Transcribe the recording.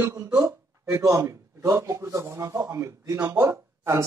কোনটো? এইটো অমিল। এইটো হ'ল প্ৰকৃত ভগ্নাংশ অমিল, 2 নম্বৰ।